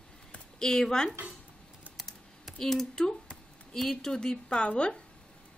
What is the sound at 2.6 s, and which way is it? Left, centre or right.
A woman's voice, centre.